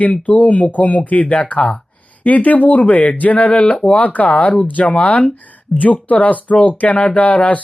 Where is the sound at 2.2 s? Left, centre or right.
Left.